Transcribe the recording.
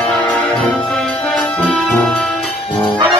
(no speech)